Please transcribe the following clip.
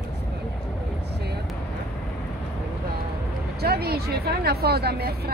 Già Vici, fai una foto a me.